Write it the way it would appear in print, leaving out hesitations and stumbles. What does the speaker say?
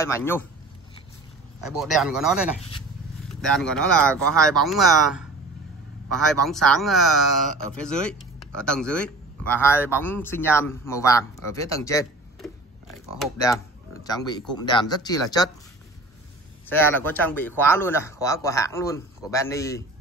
Mảnh nhung. Đấy, bộ đèn của nó đây này. Đèn của nó là có hai bóng, có hai bóng sáng ở phía dưới, ở tầng dưới, và hai bóng xi nhan màu vàng ở phía tầng trên. Đấy, có hộp đèn, trang bị cụm đèn rất chi là chất. Xe là có trang bị khóa luôn này, khóa của hãng luôn, của Benny.